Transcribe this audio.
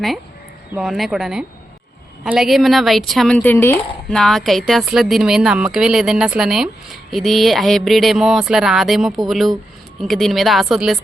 బాగున్నాయి కూడానే. అలాగే మన వైట్ చామంతి అండి, నాకైతే అసలు దీని మీద నమ్మకమే లేదండి అసలనే. ఇది హైబ్రిడ్ ఏమో, అసలు రాదేమో పువ్వులు, ఇంకా దీని మీద ఆశ.